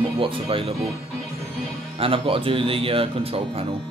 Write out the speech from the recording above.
What's available. And I've got to do the control panel.